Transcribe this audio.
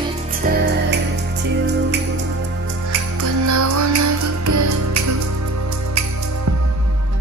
Protect you, but now I never get to.